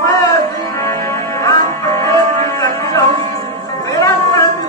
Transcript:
मैं ऐसी काम प्रत्येक दिन करती रहूंगी। मेरा ग्रहण।